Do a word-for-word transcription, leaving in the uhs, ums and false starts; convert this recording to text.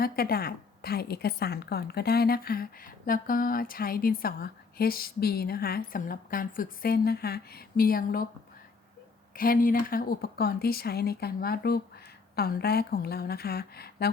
กระดาษถ่ายเอกสารก่อนก็ได้นะคะ แล้วก็ใช้ดินสอ เอช บี นะคะสำหรับการฝึกเส้นนะคะ มียางลบ แค่นี้นะคะ อุปกรณ์ที่ใช้ในการวาดรูปตอนแรกของเรานะคะแล้ว